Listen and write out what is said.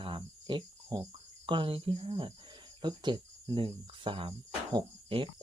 3 x 6 กรณีที่ 5 -7 1 3 6 x